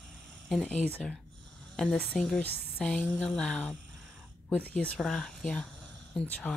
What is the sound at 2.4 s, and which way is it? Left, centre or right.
Speech, left.